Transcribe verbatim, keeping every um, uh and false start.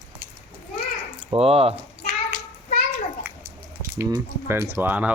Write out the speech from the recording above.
ఓ friends, వాన.